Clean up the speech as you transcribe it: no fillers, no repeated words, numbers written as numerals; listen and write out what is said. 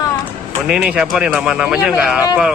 Oh, ini nih siapa nih nama-namanya nggak hafal.